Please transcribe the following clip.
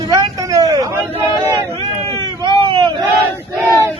వెంటనే.